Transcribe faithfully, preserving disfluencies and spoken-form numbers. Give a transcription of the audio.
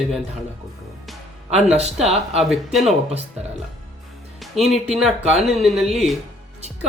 ಅಂತ ಹಣ ಕೊಟ್ಟರು, ಆ ನಷ್ಟ ಆ ವ್ಯಕ್ತಿಯನ್ನು ವಾಪಸ್ ತರಲ್ಲ. ಈ ನಿಟ್ಟಿನ ಕಾನೂನಿನಲ್ಲಿ ಚಿಕ್ಕ.